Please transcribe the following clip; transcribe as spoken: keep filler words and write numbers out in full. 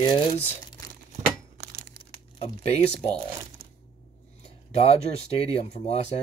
Is a baseball. Dodger Stadium from Los Angeles.